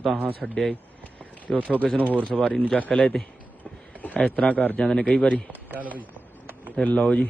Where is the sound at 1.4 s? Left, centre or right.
Left.